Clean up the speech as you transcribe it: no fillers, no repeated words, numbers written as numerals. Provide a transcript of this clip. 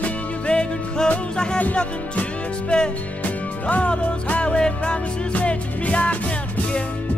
In your vagrant clothes, I had nothing to expect. But all those highway promises made to me, I can't forget.